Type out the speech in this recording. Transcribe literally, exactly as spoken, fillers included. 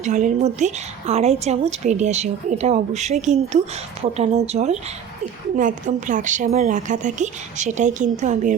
জলের মধ্যে আড়াই চামচ পেডিয়াশিওর, এটা অবশ্যই কিন্তু ফোটানো জল একদম ফ্লাক্সে আমার রাখা থাকে, সেটাই কিন্তু আমি।